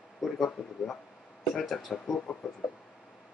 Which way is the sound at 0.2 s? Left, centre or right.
Centre.